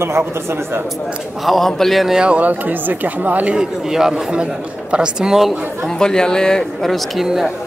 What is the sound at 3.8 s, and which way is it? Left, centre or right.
Speech, centre.